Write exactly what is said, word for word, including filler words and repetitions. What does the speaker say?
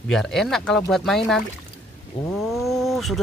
Biar enak kalau buat mainan. Uh, sudah.